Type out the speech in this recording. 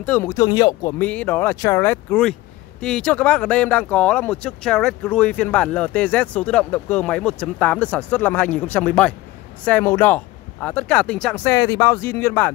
Từ một thương hiệu của Mỹ, đó là Chevrolet Cruze. Thì trước các bác ở đây em đang có là một chiếc Chevrolet Cruze phiên bản LTZ số tự động, động cơ máy 1.8 được sản xuất năm 2017. Xe màu đỏ. Tất cả tình trạng xe thì bao zin nguyên bản.